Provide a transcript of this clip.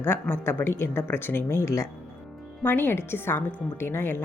மற்றபடி எந்த பிரச்சனையுமே இல்லை. மணி அடித்து சாமி கும்பிட்டீங்கன்னா.